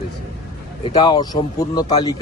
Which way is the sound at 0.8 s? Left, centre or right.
Centre.